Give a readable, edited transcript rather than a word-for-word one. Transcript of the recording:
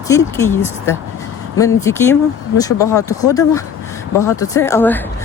Тільки їсте. Ми не тільки їмо, ми ще багато ходимо, багато це, але.